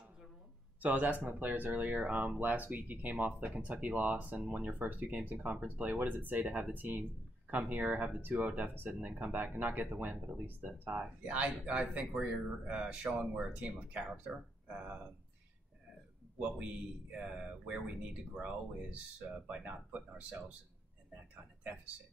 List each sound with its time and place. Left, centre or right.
0.7 s speech: right
16.3 s speech: centre